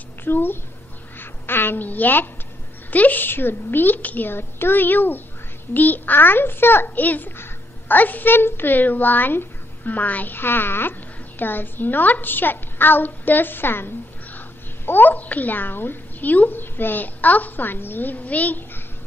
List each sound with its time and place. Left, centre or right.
0.2 s speech: left
4.3 s a child's voice: left
7.3 s a sound: left
8.0 s speech: left